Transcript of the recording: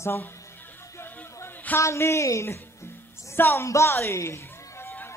Song. I need somebody.